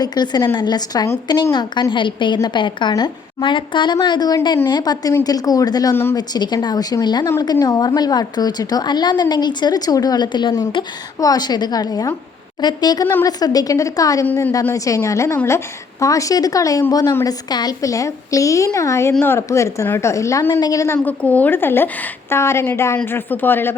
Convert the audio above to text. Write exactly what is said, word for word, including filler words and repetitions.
ഫോളിക്കിൾസിനെ നല്ല സ്ട്രെങ്തനിങ് ആക്കാൻ ഹെൽപ്പ് ചെയ്യുന്ന പാക്കാണ്. മഴക്കാലമായതുകൊണ്ട് തന്നെ പത്ത് മിനിറ്റിൽ കൂടുതലൊന്നും വെച്ചിരിക്കേണ്ട ആവശ്യമില്ല. നമ്മൾക്ക് നോർമൽ വാട്ടർ വെച്ചിട്ടോ അല്ലാന്നുണ്ടെങ്കിൽ ചെറു ചൂടുവെള്ളത്തിലോ നിങ്ങൾക്ക് വാഷ് ചെയ്ത് കളയാം. പ്രത്യേകം നമ്മൾ ശ്രദ്ധിക്കേണ്ട ഒരു കാര്യം എന്താണെന്ന് വെച്ച് കഴിഞ്ഞാൽ, നമ്മൾ വാഷ് ചെയ്ത് കളയുമ്പോൾ നമ്മുടെ സ്കാൽപ്പിൽ ക്ലീൻ ആയെന്ന് ഉറപ്പ് വരുത്തണം കേട്ടോ. ഇല്ലാന്നുണ്ടെങ്കിൽ നമുക്ക് കൂടുതൽ താരന്, ഡാൻഡ്രഫ് പോലെയുള്ള.